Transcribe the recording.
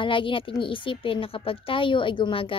Lagi natin iisipin na kapag tayo ay gumagala